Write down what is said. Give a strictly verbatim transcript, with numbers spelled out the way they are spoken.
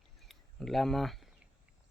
એટલે આમાં.